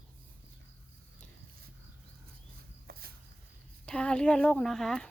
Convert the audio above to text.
ท่าเรือลงนะคะ